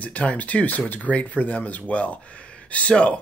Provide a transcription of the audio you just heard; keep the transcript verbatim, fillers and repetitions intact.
At times too, so it's great for them as well. So.